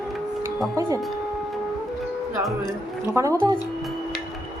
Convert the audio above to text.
টক হয়েছে? দোকানের মতো হয়েছে।